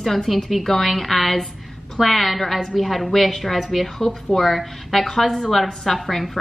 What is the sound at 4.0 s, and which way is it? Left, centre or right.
A woman's voice, centre.